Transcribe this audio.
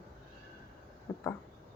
हे पहा.